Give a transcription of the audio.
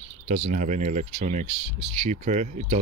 Doesn't have any electronics. It's cheaper.